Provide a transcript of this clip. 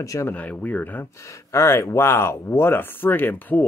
Gemini. Weird, huh? All right, wow. What a friggin' pull.